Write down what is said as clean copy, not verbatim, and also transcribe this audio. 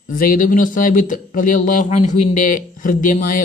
സൈദ് ഇബ്നു സാബിത്ത് റളിയല്ലാഹു അൻഹുവിന്റെ ഹൃദ്യമായ